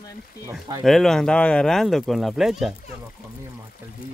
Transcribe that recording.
Él los andaba agarrando con la flecha. Que los comimos aquel día.